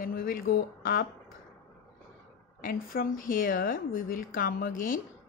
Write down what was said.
Then we will go up, and from here we will come again.